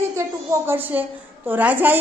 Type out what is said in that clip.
રીતે ટૂંકો કરશે? તો રાજાએ